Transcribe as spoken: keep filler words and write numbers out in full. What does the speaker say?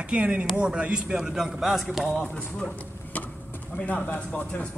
I can't anymore, but I used to be able to dunk a basketball off this foot. I mean, not a basketball, tennis ball.